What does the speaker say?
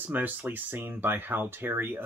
It's mostly seen by Hal Terry.